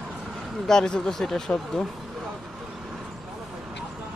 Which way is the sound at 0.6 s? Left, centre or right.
Centre.